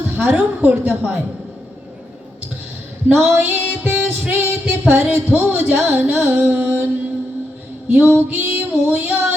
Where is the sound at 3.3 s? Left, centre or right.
Right.